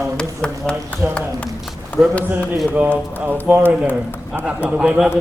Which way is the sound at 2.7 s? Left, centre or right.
Right.